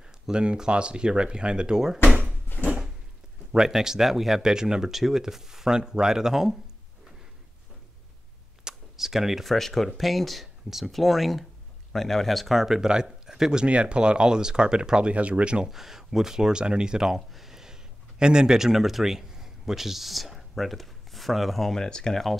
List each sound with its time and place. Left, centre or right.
0.3 s speech: right
2.5 s drawer open or close: left
3.5 s speech: centre
8.6 s a sound: centre
9.5 s speech: centre
12.5 s speech: centre
13.7 s speech: right
15.1 s speech: right
15.7 s speech: centre
17.1 s a sound: centre
18.2 s a man's voice: centre
21.8 s speech: centre